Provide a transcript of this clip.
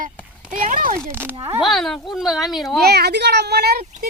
டேய், எங்கடா ஒளிச்சு வச்சீங்க? வா, நான் கூட்டு போய் காமிக்கிறேன், வா. டேய், அதுக்கான ரொம்ப நேரம்.